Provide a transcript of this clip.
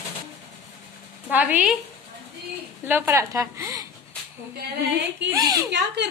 भाभी लो पराठा। वो कह रहा है कि दीदी क्या कर।